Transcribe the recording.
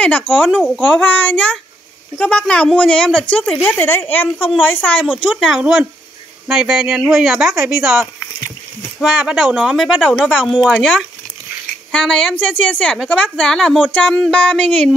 Này là có nụ có hoa nhá. Các bác nào mua nhà em đợt trước thì biết rồi đấy, em không nói sai một chút nào luôn. Này về nhà nuôi nhà bác này bây giờ hoa bắt đầu nó mới bắt đầu nó vào mùa nhá. Hàng này em sẽ chia sẻ với các bác giá là 130.000.